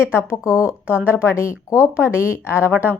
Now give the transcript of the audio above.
తప్పుకు తొందరపడి కోప్పడి అరవటం.